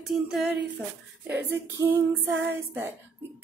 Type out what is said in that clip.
1934, there's a king size bed. We